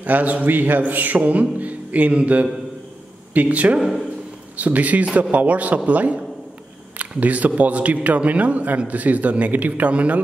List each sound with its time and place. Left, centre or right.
0.0 s a man's voice: right